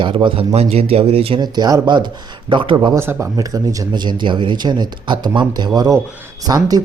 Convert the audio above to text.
ત્યારબાદ હનુમાન જયંતિ આવી રહી છે અને ત્યારબાદ ડૉક્ટર બાબા સાહેબ આંબેડકરની જન્મજયંતિ આવી રહી છે અને આ તમામ તહેવારો શાંતિ.